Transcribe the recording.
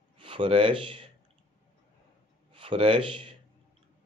Fresh, fresh.